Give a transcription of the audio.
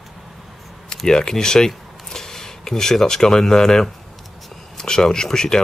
Yeah, can you see? Can you see that's gone in there now? So just push it down.